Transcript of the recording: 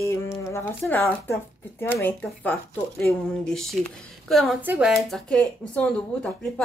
Una cosa e un'altra, effettivamente ho fatto le 11, con la conseguenza che mi sono dovuta preparare.